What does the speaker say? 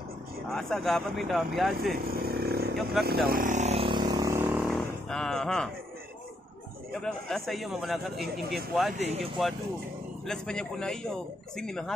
Sasa gava mimi nitawaambiaje? Hiyo crackdown. Aha. Sasa hiyo mambo ingekuwaje? Ingekuwa tu place penye kuna hiyo scene.